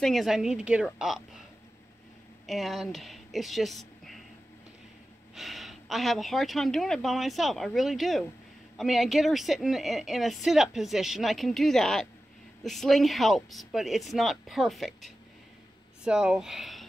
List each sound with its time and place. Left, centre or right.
0.0 s a woman's voice: centre
2.4 s speech: centre
5.3 s a woman's voice: centre